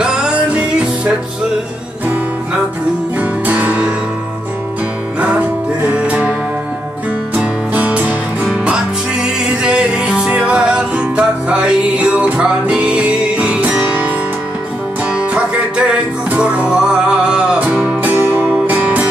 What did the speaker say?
に切なくなって、街で一番高い丘にかけてく頃は。